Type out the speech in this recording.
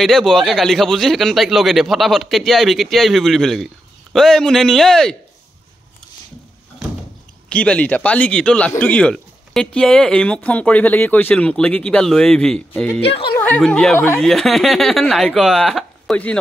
দে, বৌৱাকে গালি খাব যে, সেইকাৰণে তাইক লগাই দে ফটাফট, কেতিয়া আহিবি কেতিয়া আহিবি বুলি পেলাই। ঐ মুনেনি, এই কি পালি এতিয়া? পালি কি? তোৰ লাভটো কি হ'ল? তেতিয়াই এই মোক ফোন কৰি পেলাই কি কৈছিল, মোক লাগি কিবা লৈ আহিবি, এই বুন্দিয়া ভুজিয়া। নাই কোৱা কৈছি।